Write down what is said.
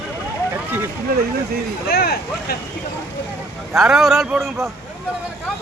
யாராவது ஒரு ஆள் போடுங்கப்பா.